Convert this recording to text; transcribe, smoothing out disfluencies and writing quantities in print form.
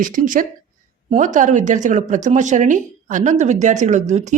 Distinction, 36 ವಿದ್ಯಾರ್ಥಿಗಳು ಪ್ರಥಮ ಶ್ರೇಣಿ, 11 ವಿದ್ಯಾರ್ಥಿಗಳು ದ್ವಿತೀಯ.